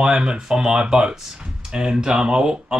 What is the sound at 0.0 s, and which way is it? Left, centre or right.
Speech, right.